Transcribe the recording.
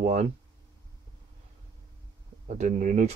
1. I didn't neutral.